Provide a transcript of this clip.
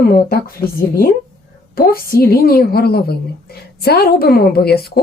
Отак флізелін по всій лінії горловини. Це робимо обов'язково.